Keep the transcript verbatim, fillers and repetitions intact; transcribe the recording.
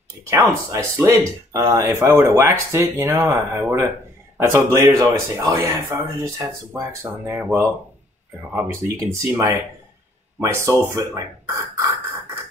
It counts. I slid. Uh, if I would have waxed it, you know, I, I would have. That's what bladers always say. Oh yeah, if I would have just had some wax on there. Well, you know, obviously you can see my my sole foot like.